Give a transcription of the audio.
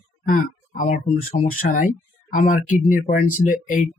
হ্যাঁ, আমার কোনো সমস্যা নাই। আমার কিডনির পয়েন্ট ছিল 8।